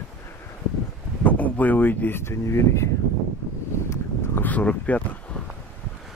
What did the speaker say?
Боевые действия не велись. Только в 45-м.